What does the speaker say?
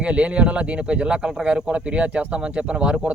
లేని యెడల దీనిపై జిల్లా కలెక్టర్ గారికి కూడా ఫిర్యాదు చేస్తామని చెప్పని వారు కూడా.